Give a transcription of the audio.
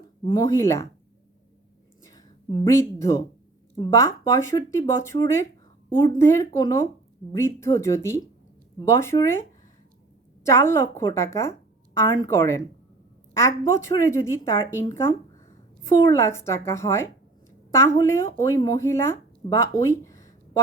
মহিলা বৃদ্ধ বা 65 বছরের ঊর্ধ্বের কোনো বৃদ্ধ যদি বছরে 4 লক্ষ টাকা আর্ন করেন, এক বছরে যদি তার ইনকাম 4 লাখ টাকা হয়, তাহলেও ওই মহিলা বা ওই